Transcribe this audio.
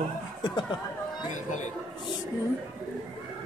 Dingin sekali.